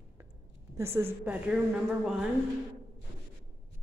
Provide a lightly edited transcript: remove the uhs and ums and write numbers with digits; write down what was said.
This is bedroom number 1.